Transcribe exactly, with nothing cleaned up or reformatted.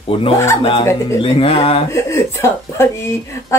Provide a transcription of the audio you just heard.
Puno ng linga. さっぱり。